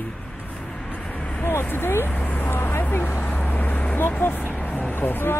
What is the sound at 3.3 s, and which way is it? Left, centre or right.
Vehicle, left.